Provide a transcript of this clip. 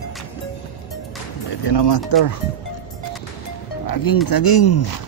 Pwede na, master. Saging, saging.